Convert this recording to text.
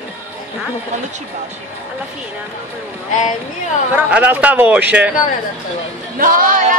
Quando ci baci? Alla fine, uno. Mio. Ad alta voce. Non ad alta voce. No.